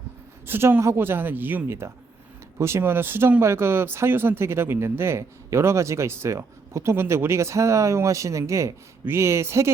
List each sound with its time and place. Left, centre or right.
0.4 s a man's voice: right